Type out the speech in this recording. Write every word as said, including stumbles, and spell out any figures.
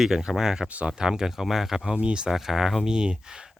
ยกันเข้ามาครับ สอบถามกันเข้ามาครับเฮามีสาขาเฮามี